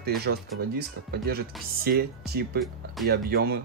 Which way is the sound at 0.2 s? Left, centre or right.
Right.